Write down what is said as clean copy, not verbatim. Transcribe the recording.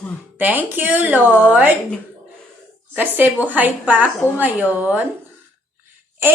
Thank you, Lord. Kasi buhay pa ako ngayon.